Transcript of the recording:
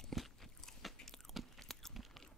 (no speech)